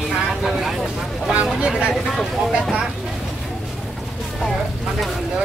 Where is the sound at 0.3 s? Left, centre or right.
Centre.